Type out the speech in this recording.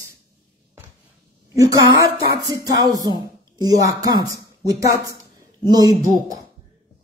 You can have 30,000 in your account without knowing book.